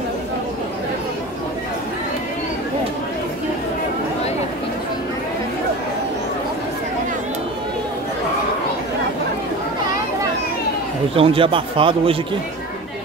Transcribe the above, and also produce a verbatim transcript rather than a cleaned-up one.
Hoje é um dia abafado hoje aqui.